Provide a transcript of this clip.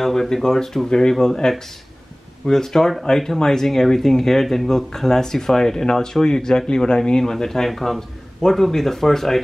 With regards to variable x. We'll start itemizing everything here, then we'll classify it, and I'll show you exactly what I mean when the time comes. What will be the first item?